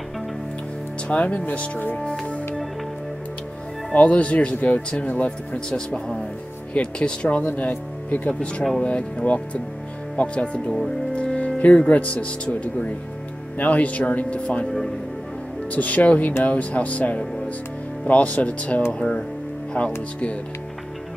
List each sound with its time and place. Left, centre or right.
1.0 s speech: left
3.9 s speech: left
5.7 s speech: left
7.4 s speech: left
8.3 s speech: left
11.3 s music: left
11.9 s speech: left
13.6 s speech: left
15.7 s speech: left